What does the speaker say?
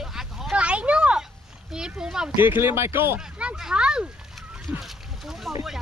កន្លែងនោះ ទីភូមក គេឃ្លានបាយកក ឡើងជ្រៅ។